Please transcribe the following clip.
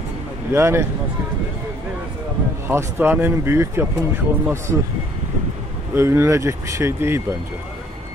Yani hastanenin büyük yapılmış olması övünülecek bir şey değil bence.